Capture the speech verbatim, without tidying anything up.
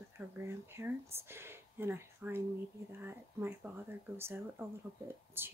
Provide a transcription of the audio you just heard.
With her grandparents, and I find maybe that my father goes out a little bit too.